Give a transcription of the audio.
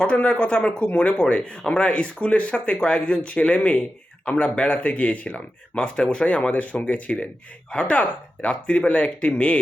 ঘটনার কথা আমার খুব মনে পড়ে। আমরা স্কুলের সাথে কয়েকজন ছেলে মেয়ে আমরা বেড়াতে গিয়েছিলাম, মাস্টারমশাই আমাদের সঙ্গে ছিলেন। হঠাৎ রাত্রিবেলা একটি মেয়ে।